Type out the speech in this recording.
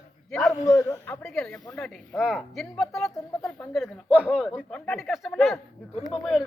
யார் மூணு? அப்படி கேளு, என் பொண்டாட்டி. இன்பத்துல துன்பத்துல பங்கெடுக்கணும். ஓஹோ. ஒரு பொண்டாட்டி கஷ்டம்னா நீ துன்பமே.